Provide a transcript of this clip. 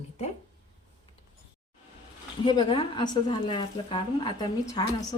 घेते. हे बघा, असं झालं आहे आपलं काढून. आता मी छान असं.